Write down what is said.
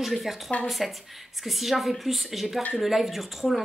Je vais faire 3 recettes parce que si j'en fais plus, j'ai peur que le live dure trop longtemps.